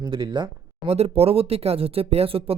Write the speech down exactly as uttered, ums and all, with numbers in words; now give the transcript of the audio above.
আলহামদুলিল্লাহ। আমাদের পরবর্তী কাজ হচ্ছে পেঁয়াজ উৎপাদন।